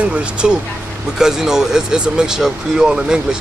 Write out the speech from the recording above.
English too, because you know it's a mixture of Creole and English.